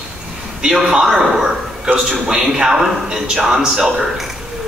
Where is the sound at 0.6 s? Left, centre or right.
Centre.